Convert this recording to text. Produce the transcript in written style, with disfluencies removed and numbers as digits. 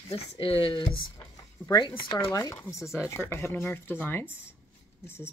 This is Bright and Starlight. This is a chart by Heaven and Earth Designs. This is